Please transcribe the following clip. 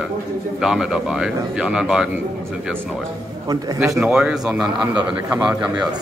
Dame dabei. Die anderen beiden sind jetzt neu. Und nicht neu, sondern andere. Eine Kammer hat ja mehr als